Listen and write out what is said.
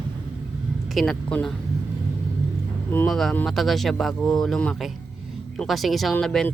Kinat ko na. Umaga, matagal siya bago lumaki. Yung kasing isang nabenta.